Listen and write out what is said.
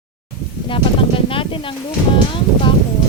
Pinapatanggal natin ang lumang bakod.